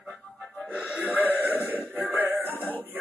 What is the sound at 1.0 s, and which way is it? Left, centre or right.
Music, right.